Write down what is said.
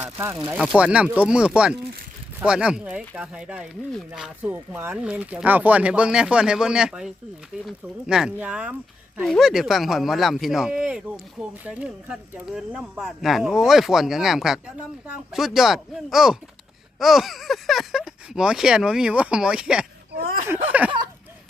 ทางไหน เอาฟ้อนนำ ตบมือฟ้อน ฟ้อนนำ ทางไหนก็ให้ได้มีหน้าโชคหมานแม่นจะ เอาฟ้อนให้เบิ่งแหน่ ฟ้อนให้เบิ่งแหน่ ไปซื้อเต็มถุง นั่น เต็มยาม โอ้ย ได้ฟังฮอดหมอลำพี่น้อง เอ้ย รวมโคมแต่เงินคันเจริญนำบ้าน นั่น โอ้ย ฟ้อนก็งามคัก จะนำทางไป สุดยอด โอ้ โอ้ หมอแคนบ่มีบ่ หมอแคน